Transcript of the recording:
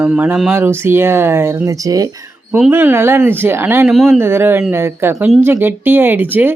மணமாக ருசியாக இருந்துச்சு. பொங்கல் நல்லா இருந்துச்சு. ஆனால் என்னமோ இந்த தடவை கொஞ்சம் கெட்டியாகிடுச்சு.